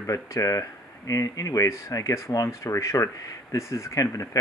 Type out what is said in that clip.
But anyways, I guess long story short, this is kind of an